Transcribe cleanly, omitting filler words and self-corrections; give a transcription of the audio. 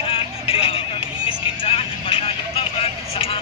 Baby, mamimiss kita, malayo ka man sa.